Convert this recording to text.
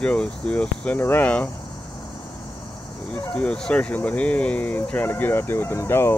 Joe is still sitting around. He's still searching, but he ain't trying to get out there with them dogs.